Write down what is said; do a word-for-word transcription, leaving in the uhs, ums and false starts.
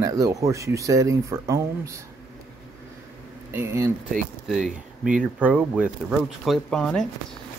That little horseshoe setting for ohms. And take the meter probe with the roach clip on it.